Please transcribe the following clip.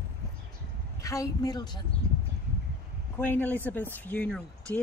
Kate Middleton, Queen Elizabeth's funeral. Dear